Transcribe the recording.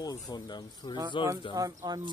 On them to reserve them. I'm.